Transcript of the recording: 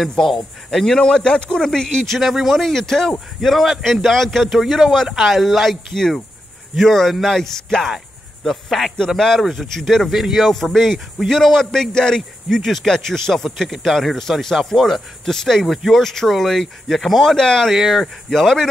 Involved. And you know what? That's going to be each and every one of you too. You know what? And Don Cantor, you know what? I like you. You're a nice guy. The fact of the matter is that you did a video for me. Well, you know what, Big Daddy? You just got yourself a ticket down here to sunny South Florida to stay with yours truly. You come on down here. You let me know.